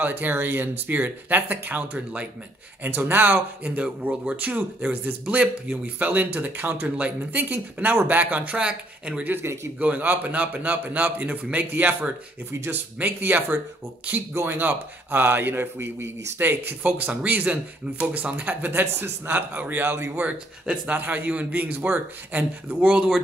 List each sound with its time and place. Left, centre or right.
0.0 s speech: right; by 9.2 s centre
9.2 s a man's voice: right
20.2 s speech: right